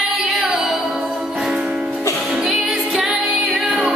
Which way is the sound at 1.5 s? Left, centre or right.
Centre.